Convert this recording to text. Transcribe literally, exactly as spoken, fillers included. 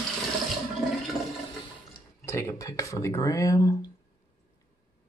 Take a pic for the gram.